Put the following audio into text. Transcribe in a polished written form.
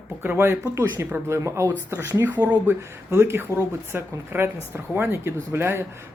Покриває поточні проблеми, а от страшні хвороби, великі хвороби — це конкретне страхування, яке дозволяє.